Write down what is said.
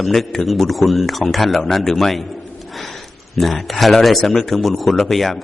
ำนึกถึงบุญคุณของท่านเหล่านั้นหรือไม่ นะถ้าเราได้สำนึกถึงบุญคุณเราพยายาม